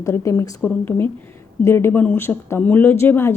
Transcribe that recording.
तरी ते मिक्स करून तुम्ही धिरडे बनवू शकता. मुलं जे भाजी.